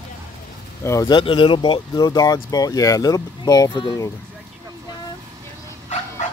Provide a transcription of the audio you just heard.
Oh, is that the little ball, little dog's ball? Yeah, little ball for the little.